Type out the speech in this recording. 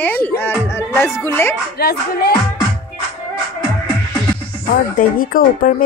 रसगुल्ले। रसगुल्ले। और दही को ऊपर में।